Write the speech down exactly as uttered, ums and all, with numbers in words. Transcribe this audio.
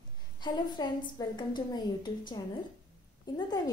Hello friends, welcome to my YouTube channel. ഇന്നത്തെ